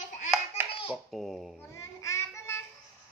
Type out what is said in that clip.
ស្អាតទៅនេះ ប៉ុក ស្អាតទៅណា។